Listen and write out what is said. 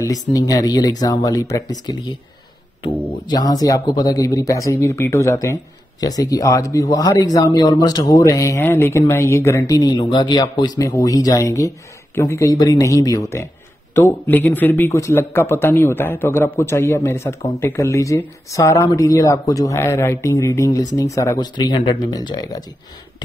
Listening है real exam वाली practice के लिए। तो जहां से आपको पता है कई बार पैसेज भी रिपीट हो जाते हैं, जैसे कि आज भी हुआ, हर एग्जाम में ऑलमोस्ट हो रहे हैं, लेकिन मैं ये गारंटी नहीं लूंगा कि आपको इसमें हो ही जाएंगे, क्योंकि कई बार नहीं भी होते हैं। तो लेकिन फिर भी कुछ लक का पता नहीं होता है। तो अगर आपको चाहिए आप मेरे साथ कांटेक्ट कर लीजिए, सारा मटेरियल आपको जो है writing, reading, listening सारा कुछ 300 में मिल जाएगा जी।